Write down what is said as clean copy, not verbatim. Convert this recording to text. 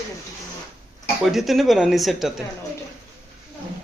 ওইটিতে নেবে না নিচেরটাতে?